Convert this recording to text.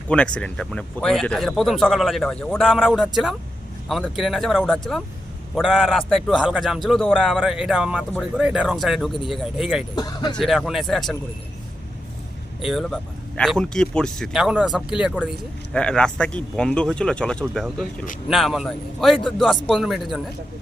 কোন অ্যাক্সিডেন্টটা, মানে প্রথমে যেটা? ওই যেটা প্রথম সকালবেলা যেটা হয়েছে, ওটা আমরা উঠাচ্ছিলাম, আমাদের ক্রেন আছে, আমরা উঠাচ্ছিলাম। ওটা রাস্তা একটু হালকা জাম ছিল, তো ওরা আবার এটা মাতবড়ি করে এটা রং সাইডে ঢুকে দিয়েছে গাড়িটা, এই গাড়িটা যেটা এখন এসে অ্যাকশন করেছে। এই হলো ব্যাপার। এখন কি পরিস্থিতি? এখন ওরা সব ক্লিয়ার করে দিয়েছে। হ্যাঁ, রাস্তা কি বন্ধ হয়েছিল, চলাচল ব্যাহত হয়েছিল? না, বন্ধ হয়নি, ওই 10-15 মিনিটের জন্য।